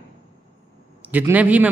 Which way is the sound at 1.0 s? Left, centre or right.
Centre.